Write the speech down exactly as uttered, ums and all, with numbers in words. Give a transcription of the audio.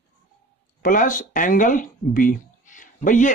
plus angle B. भाई ये।